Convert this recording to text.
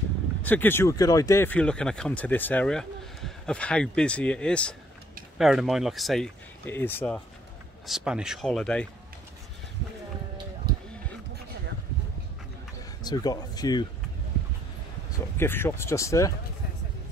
So it gives you a good idea if you're looking to come to this area of how busy it is. Bearing in mind, like I say, it is a Spanish holiday. So we've got a few sort of gift shops just there.